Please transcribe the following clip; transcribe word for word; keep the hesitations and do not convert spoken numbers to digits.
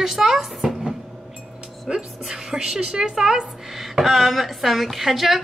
Sauce. Oops, some Worcestershire sauce, um, some ketchup.